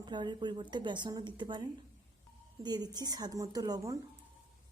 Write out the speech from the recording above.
কর্নফ্লাওয়ারের পরিবর্তে বেসনও দিতে পারেন। দিয়ে দিচ্ছি স্বাদ মতো লবণ।